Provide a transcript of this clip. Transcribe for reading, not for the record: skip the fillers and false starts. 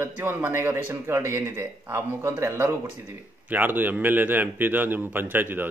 ಪ್ರತಿಯೊಂದು ಮನೆಗೆ ration card ಏನಿದೆ ಆ ಮುಖಾಂತರ ಎಲ್ಲರಿಗೂ ಕೊಡ್ಸಿದ್ದೀವಿ. ಯಾರ್ದು MLAದ, MPದ, ನಿಮ್ಮ ಪಂಚಾಯತಿದ?